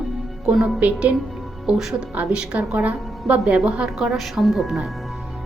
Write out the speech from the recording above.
কোনো পেটেন্ট ঔষধ আবিষ্কার করা বা ব্যবহার করা সম্ভব নয়।